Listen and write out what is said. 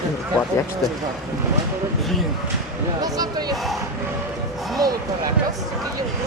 Куат ячты. У нас завтра є знову переказ, який є.